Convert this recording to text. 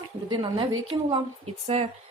Людина не викинула, і це.